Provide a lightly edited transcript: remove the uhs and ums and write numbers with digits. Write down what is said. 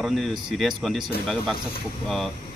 Oroni serious condition ni bagwi baksa.